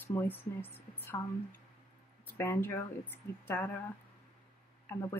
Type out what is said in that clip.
Moistness, its hum, its banjo, its guitarra, and the